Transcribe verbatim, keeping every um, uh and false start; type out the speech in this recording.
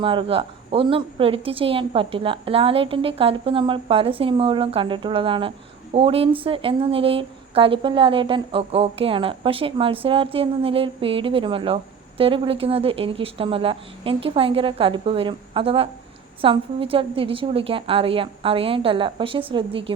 പെരുമാറുക. ഒന്നും പ്രെഡിക്റ്റ് ചെയ്യാൻ പറ്റില്ല. ലാലേട്ടന്റെ കലിപ്പ് നമ്മൾ പല സിനിമകളിലും കണ്ടിട്ടുള്ളതാണ്. ഓഡിയൻസ് എന്ന നിലയിൽ കലിപ്പൻ ലാലേട്ടൻ ഓക്കെയാണ്. പക്ഷേ മത്സരാർത്ഥി എന്ന നിലയിൽ പേടി വരുമല്ലോ. തെറി വിളിക്കുന്നത് എനിക്കിഷ്ടമല്ല. എനിക്ക് ഭയങ്കര കലിപ്പ് വരും. അഥവാ സംഭവിച്ചാൽ തിരിച്ചു വിളിക്കാൻ അറിയാം. അറിയാഞ്ഞിട്ടല്ല, പക്ഷേ ശ്രദ്ധിക്കും.